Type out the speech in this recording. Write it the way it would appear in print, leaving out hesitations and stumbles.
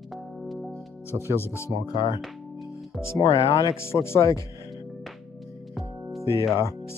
So it feels like a small car. Some more Ioniqs, looks like. The